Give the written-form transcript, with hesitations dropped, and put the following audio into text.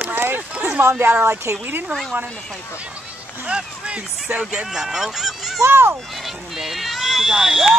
Right? His mom and dad are like, "Okay, we didn't really want him to play football. He's so good though." Whoa! Get him, babe. You got him.